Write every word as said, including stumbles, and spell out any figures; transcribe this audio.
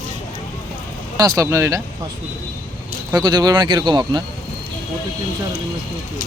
আসলো আপনার এটা? পাঁচ ফুট। ক্ষয়ক্ষতির পরিমাণ কীরকম আপনার? প্রতি তিন সাড়ে তিন লাখ।